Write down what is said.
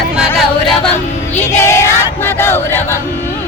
గౌరవం, ఇదే ఆత్మ గౌరవం.